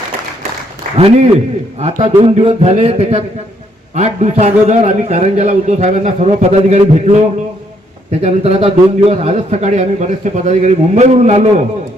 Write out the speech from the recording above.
आणि आता 2 दिवस झाले, त्याच्यात 8 दिवसा अगोदर आम्ही कारंजाला उद्धव साहेबांना सर्व पदाधिकारी भेटलो. त्याच्यानंतर आता 2 दिवस, आजच सकाळी आम्ही बरेचसे पदाधिकारी मुंबईवरून आलो.